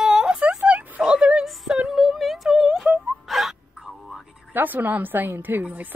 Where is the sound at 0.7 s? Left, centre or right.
Right.